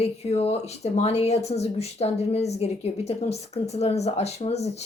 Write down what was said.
Gerekiyor. İşte maneviyatınızı güçlendirmeniz gerekiyor. Bir takım sıkıntılarınızı aşmanız için.